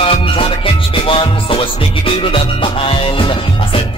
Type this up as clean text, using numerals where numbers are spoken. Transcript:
Try to catch me one, so I sneaky doodled up behind. I said,